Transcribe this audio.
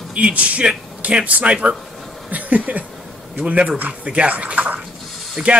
Eat shit, camp sniper! You will never beat the Gavok. The